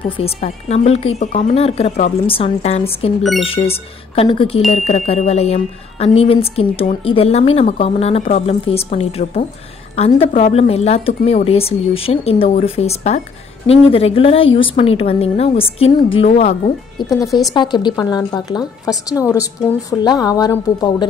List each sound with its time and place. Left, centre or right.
0.2 s speech: left
17.0 s speech: centre
17.6 s a woman's voice: centre